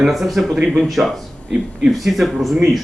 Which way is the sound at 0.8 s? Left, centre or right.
Centre.